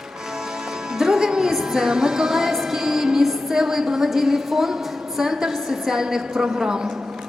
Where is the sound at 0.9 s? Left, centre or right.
Centre.